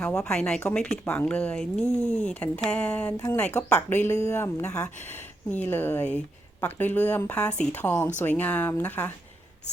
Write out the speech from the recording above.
ว่าภายในก็ไม่ผิดหวังเลย นี่แทนแทนข้างในก็ปักด้วยเลื่อมนะคะ นี่เลย ปักด้วยเลื่อมผ้าสีทองสวยงามนะคะ